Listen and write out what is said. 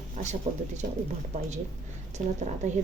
अशा पद्धतीच्या उभट पाहिजेत. चला तर आता हे.